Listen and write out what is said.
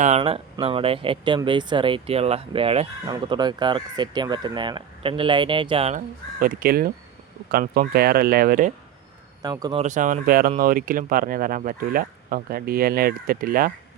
ആണ് നമ്മുടെ ഏറ്റവും ബേസ് വെറൈറ്റിയുള്ള ബേഡ്. നമുക്ക് തുടക്കക്കാർക്ക് സെറ്റ് ചെയ്യാൻ പറ്റുന്നതാണ്. രണ്ട് ലൈനേജാണ്, ഒരിക്കലും കൺഫേം പെയറല്ല ഇവർ. നമുക്ക് 100% പെയറൊന്നും ഒരിക്കലും പറഞ്ഞു തരാൻ പറ്റില്ല. ഓക്കെ, DNA എടുത്തിട്ടില്ല.